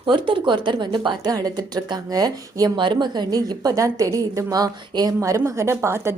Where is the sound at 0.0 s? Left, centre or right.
Right.